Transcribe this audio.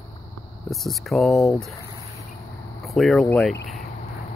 This is called Clear Lake.